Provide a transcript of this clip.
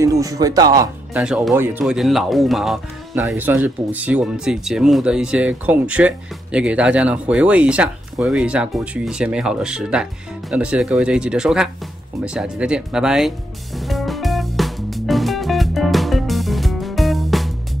陆续会到啊，但是偶尔也做一点老物嘛啊，那也算是补齐我们自己节目的一些空缺，也给大家呢回味一下，回味一下过去一些美好的时代。那么谢谢各位这一集的收看，我们下集再见，拜拜。